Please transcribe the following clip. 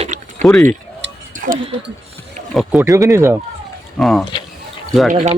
পুরি ও কোটিও কিনে যাও। ও যাক।